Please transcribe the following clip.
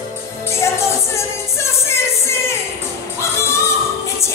你还讲这个女做是不是？我会。